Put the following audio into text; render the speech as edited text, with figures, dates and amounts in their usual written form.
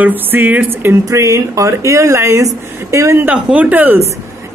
Seats in train or airlines, even the hotels.